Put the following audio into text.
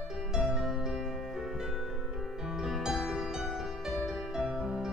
(no speech)